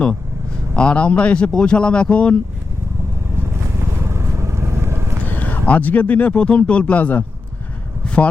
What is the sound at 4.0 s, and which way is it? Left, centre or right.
Vehicle, right.